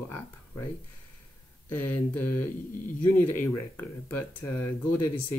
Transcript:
App, right? And you need a record, but GoDaddy say.